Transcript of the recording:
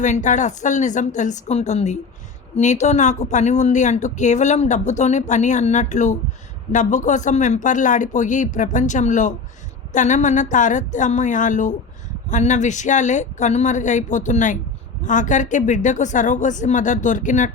వెంటాడి అస్సలు నిజం తెలుసుకుంటుంది. నీతో నాకు పని ఉంది అంటూ కేవలం డబ్బుతోనే పని అన్నట్లు డబ్బు కోసం వెంపర్లాడిపోయే ఈ ప్రపంచంలో తన మన తారతమ్యాలు అన్న విషయాలే కనుమరుగైపోతున్నాయి. ఆఖరికి బిడ్డకు సరోగసి మదర్ దొరికినట్లు.